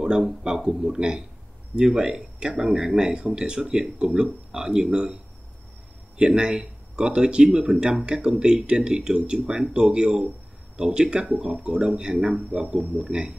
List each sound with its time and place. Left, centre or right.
0.0 s speech: centre